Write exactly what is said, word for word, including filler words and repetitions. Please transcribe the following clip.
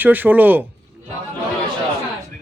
ষোলো।